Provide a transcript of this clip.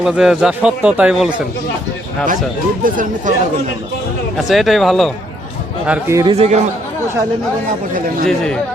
যে যা সত্য তাই বলছেন। আচ্ছা। দুধ বেচের মিথ্যা কথা বলি আমরা। আচ্ছা, এটাই ভালো আর কি রিজিকের। পোষাইলে নেবো, না পোষাইলে না। জি জি।